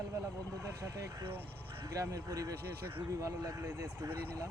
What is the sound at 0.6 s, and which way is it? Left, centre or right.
Speech, right.